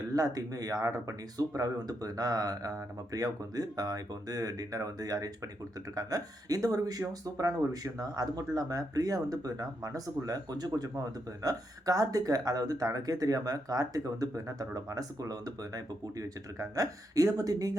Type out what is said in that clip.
எல்லாத்தையுமே ஆர்டர் பண்ணி சூப்பராகவே வந்து பார்த்தீங்கன்னா, நம்ம பிரியாவுக்கு வந்து இப்போ வந்து டின்னரை வந்து அரேஞ்ச் பண்ணி கொடுத்துட்ருக்காங்க. இந்த ஒரு விஷயம் சூப்பரான ஒரு விஷயம் தான். அது மட்டும் இல்லாம பிரியா வந்து பார்த்தீங்கன்னா, மனசுக்குள்ள கொஞ்சம் கொஞ்சமா வந்து பார்த்தீங்கன்னா, கார்த்திக்க, அதாவது தனக்கே தெரியாம கார்த்திக்க வந்து பார்த்தீங்கன்னா, தன்னோட மனசுக்குள்ள வந்து பார்த்தீங்கன்னா, இப்போ பூட்டி வச்சுட்டு இருக்காங்க. இத பத்தி நீங்க